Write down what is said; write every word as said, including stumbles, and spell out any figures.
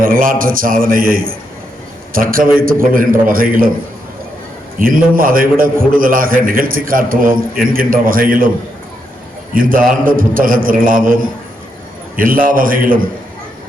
வரலாற்று சாதனையை தக்க வைத்துக் கொள்கின்ற வகையிலும், இன்னும் அதைவிட கூடுதலாக நிகழ்த்தி காட்டுவோம் என்கின்ற வகையிலும் இந்த ஆண்டு புத்தக திருவிழாவும் எல்லா வகையிலும்.